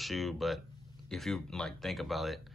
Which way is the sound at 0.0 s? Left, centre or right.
Centre.